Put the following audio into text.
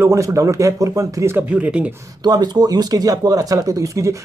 लोगों ने इसको डाउनलोड किया है, 4.3 इसका व्यू रेटिंग है। तो आप इसको यूज कीजिए, आपको अगर अच्छा लगता है तो यूज कीजिए।